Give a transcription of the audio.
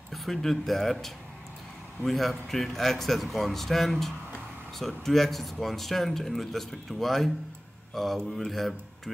If we do that, we have treat x as a constant, so 2x is constant, and with respect to y, we will have